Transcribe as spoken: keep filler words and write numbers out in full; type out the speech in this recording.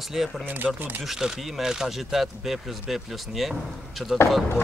Leje për me ndërtu dy shtëpi me etazhitet B plus B plus një, që do të thotë.